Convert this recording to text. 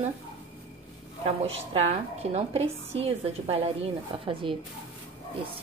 Pra mostrar que não precisa de bailarina pra fazer esse.